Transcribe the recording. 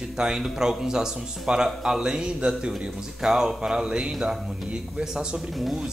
Está indo para alguns assuntos para além da teoria musical, para além da harmonia e conversar sobre música.